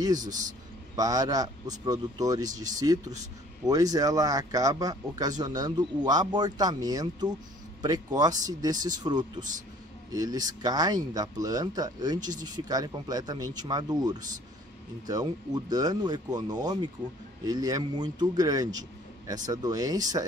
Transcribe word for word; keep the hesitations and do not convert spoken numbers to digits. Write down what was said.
Para os produtores de citros, pois ela acaba ocasionando o abortamento precoce desses frutos. Eles caem da planta antes de ficarem completamente maduros. Então, o dano econômico ele é muito grande. Essa doença